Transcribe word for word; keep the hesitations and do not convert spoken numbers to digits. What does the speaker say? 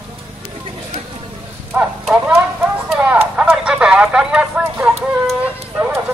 まあ、ごびょうに関してはかなりちょっと分かりやすい曲。